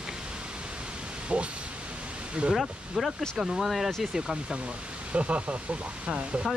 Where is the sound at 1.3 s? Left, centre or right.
Right.